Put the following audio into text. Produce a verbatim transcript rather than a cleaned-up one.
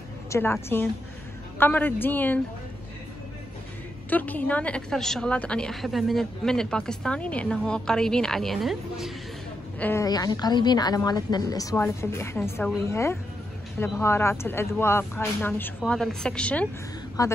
جيلاتين، قمر الدين تركي. هنا أكثر الشغلات أنا أحبها من من الباكستاني لأنه قريبين علينا، آه يعني قريبين على مالتنا السوالف اللي إحنا نسويها، البهارات، الأذواق. هاي هنا شوفوا هذا ال section هذا.